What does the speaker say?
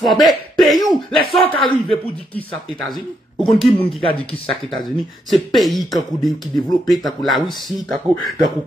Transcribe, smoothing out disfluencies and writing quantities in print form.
Pays où les gens qui arrivent pour dire qui ça États-Unis. Ou kon qui moun qui ka dit qui ça États-Unis, c'est pays qui développé tant que la Russie, tant que.